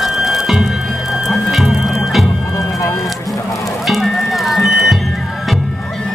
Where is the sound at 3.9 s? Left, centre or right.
Centre.